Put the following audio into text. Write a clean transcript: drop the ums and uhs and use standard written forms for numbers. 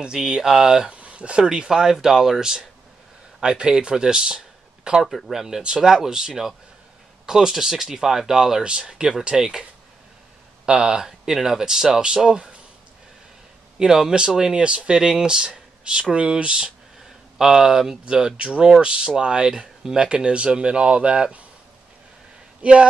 The $35 I paid for this carpet remnant. So that was, you know, close to $65, give or take, in and of itself. So, you know, miscellaneous fittings, screws, the drawer slide mechanism and all that. Yeah,